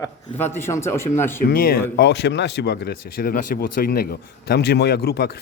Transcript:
2018 Nie, o 18 była Grecja, 17 było co innego. Tam, gdzie moja grupa krwi.